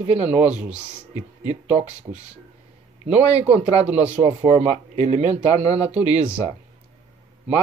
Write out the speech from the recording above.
Venenosos e tóxicos. Não é encontrado na sua forma elementar na natureza, mas